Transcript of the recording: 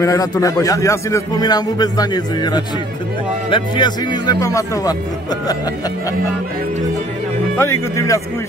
Na to nebudeš. Já si nespomínám vůbec na nic, víš, radši. Lepší je si nic nepamatovat. Toníku, ty mě.